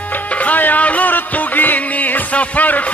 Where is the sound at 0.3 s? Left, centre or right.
Left.